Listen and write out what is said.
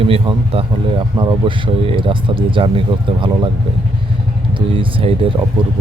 হন তাহলে আপনার অবশ্যই এই রাস্তা দিয়ে জার্নি করতে ভালো লাগবে। দুই সাইডের অপূর্ব।